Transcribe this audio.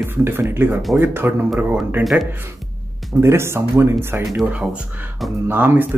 Definitely कर पाओ। ये थर्ड नंबर का कंटेंट है, there is someone inside your house. अब नाम इस